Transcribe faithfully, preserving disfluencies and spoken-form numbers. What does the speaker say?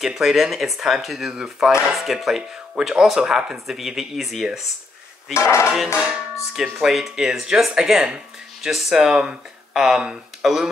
Skid plate in, it's time to do the final skid plate, which also happens to be the easiest. The engine skid plate is just, again, just some um, aluminum.